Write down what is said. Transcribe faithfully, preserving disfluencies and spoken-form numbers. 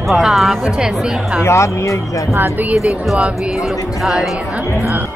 हाँ कुछ ऐसे ही था, याद नहीं है एग्जैक्टली। हाँ तो ये देख लो आप, ये लोग जा रहे हैं ना। हाँ।